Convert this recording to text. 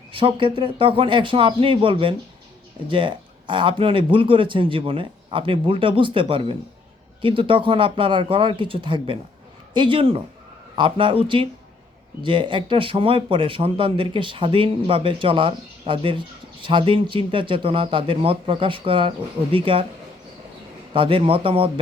সব ক্ষেত্রে তখন একসময় আপনিই বলবেন যে আপনি অনেক ভুল করেছেন জীবনে, আপনি ভুলটা বুঝতে পারবেন, কিন্তু তখন আপনার আর করার কিছু থাকবে না। এই জন্য আপনার উচিত যে একটা সময় পরে সন্তানদেরকে স্বাধীনভাবে চলার, তাদের স্বাধীন চিন্তা চেতনা, তাদের মত প্রকাশ করার অধিকার, তাদের মতামত।